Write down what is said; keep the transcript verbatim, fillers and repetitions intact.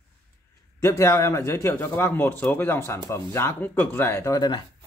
Tiếp theo em lại giới thiệu cho các bác một số cái dòng sản phẩm giá cũng cực rẻ thôi đây này.